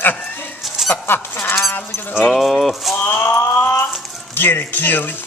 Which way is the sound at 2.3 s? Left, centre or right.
Centre.